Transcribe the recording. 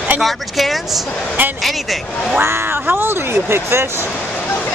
And garbage cans, and anything. Wow, how old are you, Pigfish?